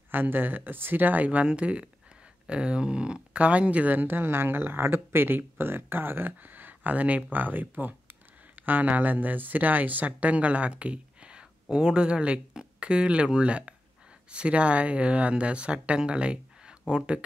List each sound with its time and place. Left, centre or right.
0.1 s speech: right; by 17.2 s centre